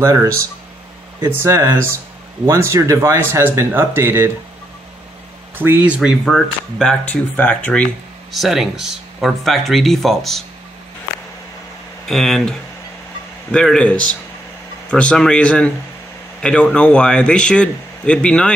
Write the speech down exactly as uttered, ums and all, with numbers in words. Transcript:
Letters. It says, once your device has been updated, please revert back to factory settings or factory defaults. And there it is. For some reason, I don't know why. They should, it'd be nice.